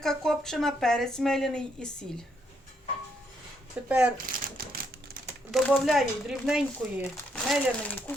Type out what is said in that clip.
Копчена, перець мелений і сіль. Тепер додаю дрібненької меляної.